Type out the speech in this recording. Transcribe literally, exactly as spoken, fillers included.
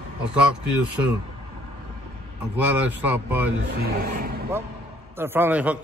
I'll talk to you soon. I'm glad I stopped by to see you. Well, I finally hooked.